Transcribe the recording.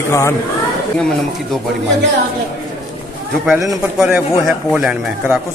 खान। में नमक की दो बड़ी माइंस, जो पहले नंबर पर है वो है पोलैंड में कराको।